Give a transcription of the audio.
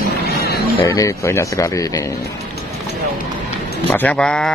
Nah, ini banyak sekali ini. Maaf ya, Pak.